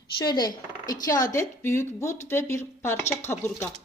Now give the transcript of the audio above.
Şöyle 2 adet büyük but ve bir parça kaburga.